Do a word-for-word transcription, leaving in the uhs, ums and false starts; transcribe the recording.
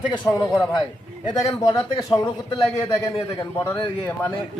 থেকে সংগ্রহ করা ভাই। এ দেখেন বর্ডার থেকে সংগ্রহ করতে লাগে, এ দেখেন এ দেখেন বর্ডারের ইয়ে মানে।